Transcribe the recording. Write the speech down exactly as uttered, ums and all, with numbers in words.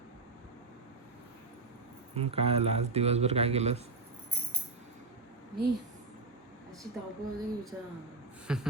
मग काय आलं आज दिवसभर काय केलंस? मी अशी धावपळ होते की विचार.